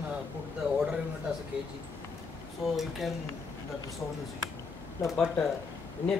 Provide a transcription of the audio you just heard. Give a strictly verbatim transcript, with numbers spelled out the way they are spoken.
Uh, put the order unit as a K G, so you can that solve this issue. No, but uh, in a